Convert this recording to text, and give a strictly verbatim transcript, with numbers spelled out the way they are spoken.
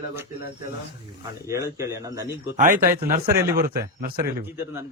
ಗೊತ್ತಿಲ್ಲ ಅಂತೆಲ್ಲ. ಅಣ್ಣ, ಹೇಳೋದ್ ಕೇಳಿ ಅಣ್ಣ, ನನಗ್ ಗೊತ್ತು. ಆಯ್ತಾಯ್ತು, ನರ್ಸರಿ ಎಲ್ಲಿ ಬರುತ್ತೆ? ನರ್ಸರಿ ಎಲ್ಲಿ? ಗೊತ್ತಿದ್ರೆ ನನ್ಗೆ.